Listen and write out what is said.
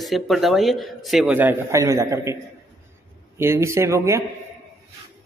Save पर दबाइए, save हो जाएगा फाइल में जा कर के। ये भी सेव हो गया।